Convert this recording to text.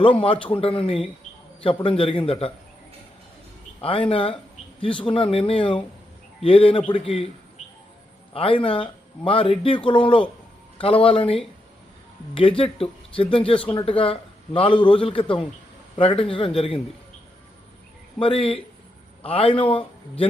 కులం మార్చుకుంటానని చెప్పడం జరిగిందట. ఆయన తీసుకున్న నిర్ణయం ఏదైనప్పటికీ ఆయన మా రెడ్డి కులంలో కలవాలని గెజెట్ సిద్ధం చేసుకున్నట్టుగా 4 రోజుల క్రితం ప్రకటించడం జరిగింది. మరి ఆయన.